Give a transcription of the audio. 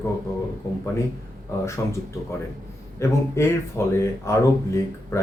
Company সংযুক্ত করেন এবং এর ফলে আরব লীগ প্রায়।